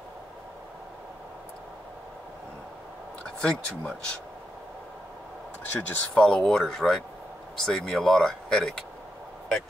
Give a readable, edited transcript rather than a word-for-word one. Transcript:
I think too much. I should just follow orders, right? Save me a lot of headache.